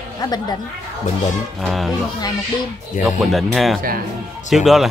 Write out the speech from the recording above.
Ở Bình Định. Bình Định. À, Đi một ngày một đêm. Dạ. Gốc Bình Định ha. Trước đó là.